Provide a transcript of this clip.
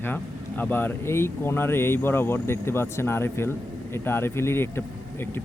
আবার এই কোনারে এই বরাবর দেখতে পাচ্ছেন আরএফএল, এটা আরএফএলেরই একটি।